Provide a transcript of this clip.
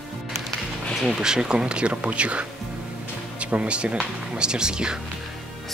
Это небольшие комнатки рабочих, типа мастерских.